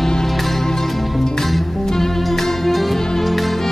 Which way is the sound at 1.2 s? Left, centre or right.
Centre.